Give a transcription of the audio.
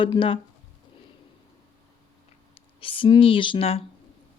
Сніжна.